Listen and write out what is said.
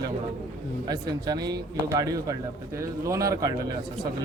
म्हणून आयज तेंच्यांनी ह्यो गाडयो काडल्या पळय, ते लोनार काडलेले आसा सगळे.